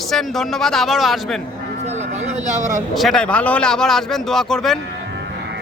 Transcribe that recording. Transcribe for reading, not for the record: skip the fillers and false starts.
আসছেন, ধন্যবাদ, আবারও আসবেন। সেটাই, ভালো হলে আবার আসবেন, দোয়া করবেন।